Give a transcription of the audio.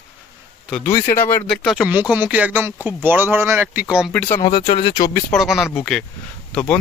তো দুই সেট আপের দেখতে পাচ্ছ মুখোমুখি একদম খুব বড় ধরনের একটি কম্পিটিশন হতে চলেছে 24 পরগনার বুকে। তো।